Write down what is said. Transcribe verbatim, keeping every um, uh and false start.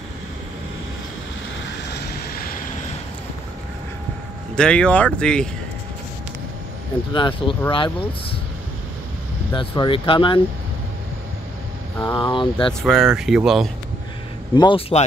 There you are, the international arrivals. That's where you come in, and that's where you will most likely.